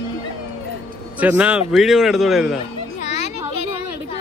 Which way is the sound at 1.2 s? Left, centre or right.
Centre.